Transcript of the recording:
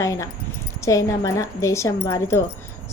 China మన దేశం వారితో.